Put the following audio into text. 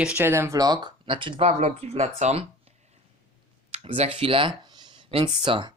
Jeszcze jeden vlog, znaczy dwa vlogi wlecą za chwilę, więc co?